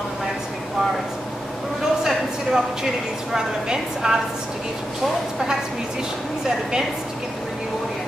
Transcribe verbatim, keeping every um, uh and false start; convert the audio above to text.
And make some inquiries. We would also consider opportunities for other events, artists to give talks, perhaps musicians at events to give them a new audience.